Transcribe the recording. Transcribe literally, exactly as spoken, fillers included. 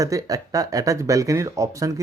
সাথে একটা attach ব্যালকনির option.